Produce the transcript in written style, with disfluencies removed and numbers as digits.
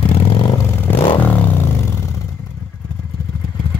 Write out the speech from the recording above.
(no speech)